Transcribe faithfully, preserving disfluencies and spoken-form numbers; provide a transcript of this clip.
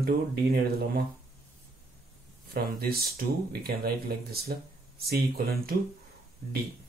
To D னு எழுதலாமா? From this two we can write like this la, C equivalent to D.